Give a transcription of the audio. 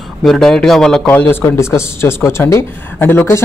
మీరు డైరెక్ట్గా వాళ్ళకి కాల్ చేసుకొని డిస్కస్ చేసుకోవచ్చండి. And location.